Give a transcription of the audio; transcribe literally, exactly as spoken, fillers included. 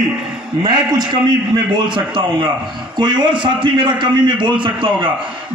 मैं कुछ कमी में बोल सकता हूंगा, कोई और साथी मेरा कमी में बोल सकता होगा।